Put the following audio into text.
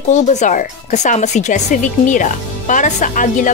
Cool Bazaar, kasama si Jesse Mira para sa Agila.